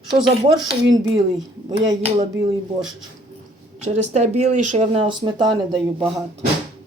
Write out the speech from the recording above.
Що за борщ, що він білий, бо я їла білий борщ. Через те білий, що я в нього сметани даю багато.